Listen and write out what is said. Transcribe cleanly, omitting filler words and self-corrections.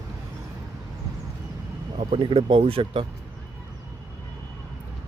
आपण इकडे पाहू शकता.